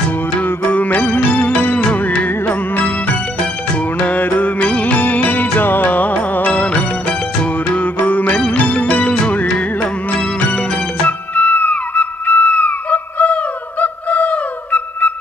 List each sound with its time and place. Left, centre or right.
0.4 s music: left